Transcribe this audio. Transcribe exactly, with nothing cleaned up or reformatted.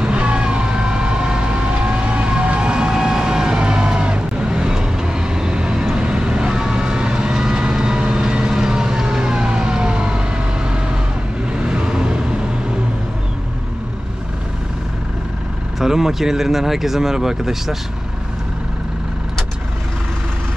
Tarım makinelerinden herkese merhaba arkadaşlar.